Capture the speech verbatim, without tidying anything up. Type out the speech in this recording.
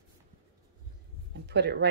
And put it right.